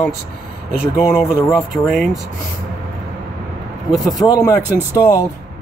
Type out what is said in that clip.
As you're going over the rough terrains. With the ThrottleMax installed,